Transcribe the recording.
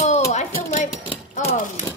Oh, I feel my.